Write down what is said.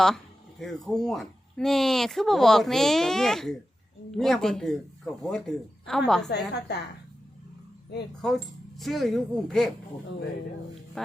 ถือคู่งวด แน่คือบ่บอกแน่ เมียถือเมียบ่ถือก็ผัวถือ เอาบอก ใส่ข้าตา เขาซื้ออยู่กรุงเทพฯ โอ้